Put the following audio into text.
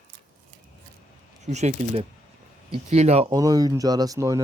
Şu şekilde 2 ila 10 oyuncu arasında.